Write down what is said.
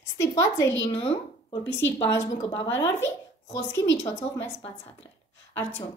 Ստիպված է լինում, որպեսզի իր պահանջմունքը բավարարվի, խոսքի միջոցով մեզ բացատրել։ Արդյունքում։